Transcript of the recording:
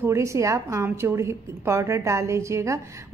थोड़ी सी आप आमचूर पाउडर डाल लीजिएगा।